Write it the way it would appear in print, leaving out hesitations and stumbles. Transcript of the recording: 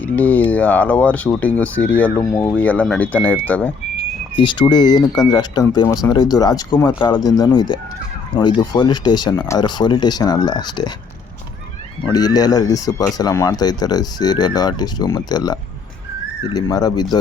ಇಲ್ಲಿ ಹಲವಾರು shooting, serial, movie ಎಲ್ಲ ನಡೀತಾನೆ ಇರ್ತವೆ. ಈ ಸ್ಟುಡಿಯೋ ಏನಕ್ಕಂದ್ರೆ ಅಷ್ಟೊಂದು ಫೇಮಸ್ ಅಂದ್ರೆ ಇದು ರಾಜ್ಕುಮಾರ್ ಕಾಲದಿಂದನೂ ಇದೆ. ನೋಡಿ, ಇದು ಪೊಲೀಸ್ ಸ್ಟೇಷನ್, ಆದ್ರೆ ಪೊಲೀಸ್ ಸ್ಟೇಷನ್ ಅಲ್ಲ ಅಷ್ಟೇ. ನೋಡಿ, ಇಲ್ಲೇ ಎಲ್ಲ ರೀಲ್ಸ್ ಪಾಸ್ ಎಲ್ಲ ಮಾಡ್ತಾ ಇರ್ತಾರೆ ಸೀರಿಯಲ್ ಆರ್ಟಿಸ್ಟು ಮತ್ತೆ ಎಲ್ಲ. ಇಲ್ಲಿ ಮರ ಬಿದ್ದೋಗಿದೆ.